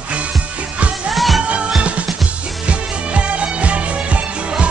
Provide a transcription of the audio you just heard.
You ought to know you can do better than you think you are.